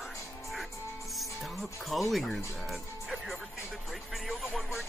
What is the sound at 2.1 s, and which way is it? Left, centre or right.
Speech, centre.